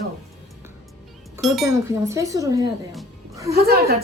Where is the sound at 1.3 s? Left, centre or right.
Centre.